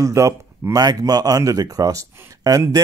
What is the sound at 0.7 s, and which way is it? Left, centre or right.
Speech, right.